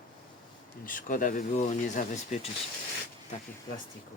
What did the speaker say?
Więc szkoda by było nie zabezpieczyć takich plastików.